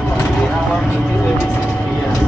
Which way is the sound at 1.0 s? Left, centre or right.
Left.